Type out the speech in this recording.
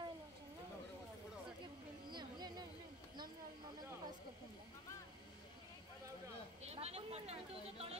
ନନା ପାସ୍ କରୁଛନ୍ତି।